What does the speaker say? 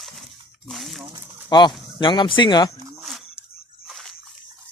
อ๋อหยองน้ำซิ่งเหรอ?